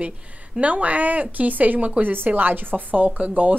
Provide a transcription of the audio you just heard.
Não é que seja uma coisa, sei lá, de fofoca, gossip.